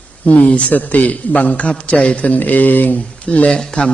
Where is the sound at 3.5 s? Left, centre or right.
Left.